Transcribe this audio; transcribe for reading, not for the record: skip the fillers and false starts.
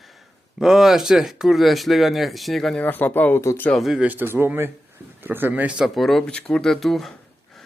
No a jeszcze, kurde, śniega nie nachlapało, to trzeba wywieźć te złomy. Trochę miejsca porobić, kurde, tu.